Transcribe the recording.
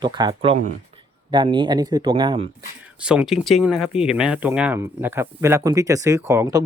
ตัวขากล้อง ด้านนี้อันนี้คือตัวง่าม ส่งจริง ๆ นะครับพี่เห็นไหมตัวง่ามนะครับ เวลาคุณพี่จะซื้อของต้อง